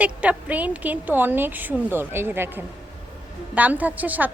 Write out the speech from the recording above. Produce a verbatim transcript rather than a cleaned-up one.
প্রত্যেকটা প্রিন্ট কিন্তু অনেক সুন্দর। এই যে দেখেন, দাম থাকছে সাত।